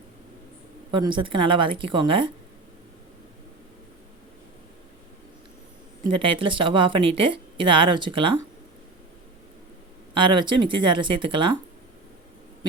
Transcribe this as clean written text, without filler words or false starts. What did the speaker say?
ஒரு நிமிஷத்துக்கு நல்லா வதக்கிக்கோங்க. இந்த டயத்தில் ஸ்டவ் ஆஃப் பண்ணிவிட்டு இதை ஆற வச்சுக்கலாம். ஆற வச்சு மிக்சி ஜாரில் சேர்த்துக்கலாம்.